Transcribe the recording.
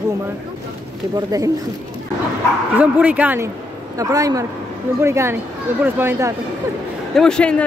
Puma, che bordello. Ci sono pure i cani, la Primark, ci sono pure i cani, sono pure spaventato. Devo scendere.